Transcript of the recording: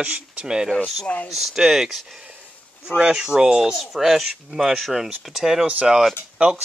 Tomatoes, steaks, fresh rolls, fresh mushrooms, potato salad, elk.